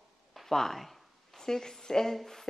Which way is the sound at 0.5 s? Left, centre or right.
Centre.